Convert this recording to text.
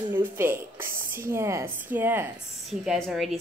New figs. Yes, yes. You guys already